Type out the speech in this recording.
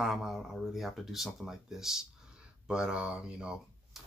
I really have to do something like this. But you know,